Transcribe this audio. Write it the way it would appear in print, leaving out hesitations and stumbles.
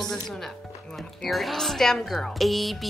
Hold this one up. You're a STEM girl. A, B,